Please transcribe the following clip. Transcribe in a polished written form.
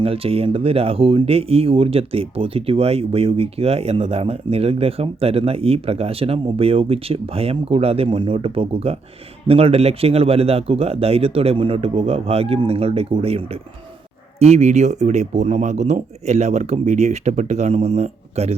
നിങ്ങൾ ചെയ്യേണ്ടത് രാഹുവിന്റെ ഈ ഊർജത്തെ പോസിറ്റീവായി ഉപയോഗിക്കുക എന്നതാണ്. നിഴൽഗ്രഹം തരുന്ന ഈ പ്രകാശനം ഉപയോഗിച്ച് ഭയം കൂടാതെ മുന്നോട്ട് പോകുക. നിങ്ങളുടെ ലക്ഷ്യങ്ങൾ വലുതാക്കുക. ധൈര്യത്തോടെ മുന്നോട്ട് പോകുക. ഭാഗ്യം നിങ്ങളുടെ കൂടെയുണ്ട്. ഈ വീഡിയോ ഇവിടെ പൂർണ്ണമാകുന്നു. എല്ലാവർക്കും വീഡിയോ ഇഷ്ടപ്പെട്ട് കാണുമെന്ന് കരുതുന്നു.